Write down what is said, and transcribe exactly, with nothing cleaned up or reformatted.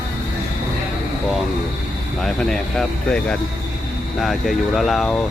กองอยู่หลายแผนกครับช่วยกัน น่าจะอยู่ราวๆ